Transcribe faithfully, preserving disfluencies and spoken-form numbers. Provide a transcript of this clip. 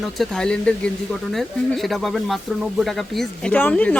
হচ্ছে থাইল্যান্ডের গেঞ্জি কটনের, সেটা পাবেন মাত্র নব্বই টাকা পিস। এটা অনলি।